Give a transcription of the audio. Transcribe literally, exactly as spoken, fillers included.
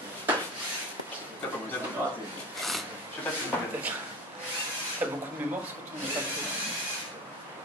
T'as pas beaucoup de Je sais pas si peut-être. T'as beaucoup de mémoire sur ton papier.